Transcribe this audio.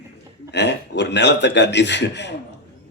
ஒரு நிலத்தை காட்டி.